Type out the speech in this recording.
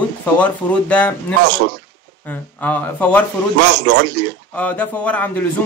فوار فروت ده باخذ. فوار فروت. باخذه عندي. ده فوار عند اللزوم.